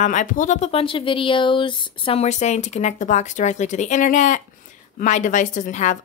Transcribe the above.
I pulled up a bunch of videos. Some were saying to connect the box directly to the internet. My device doesn't have